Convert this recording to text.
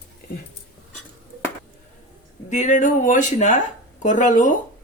దీనిని పోసిన కొర్రలు.